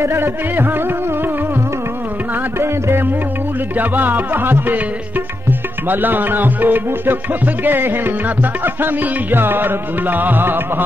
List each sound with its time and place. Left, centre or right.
0.0 s music: right
0.6 s music: right
2.6 s music: right
3.7 s music: right